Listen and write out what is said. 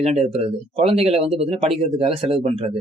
வெளிநாடு அனுப்புறது, குழந்தைகளை வந்து பார்த்தீங்கன்னா படிக்கிறதுக்காக செலவு பண்றது.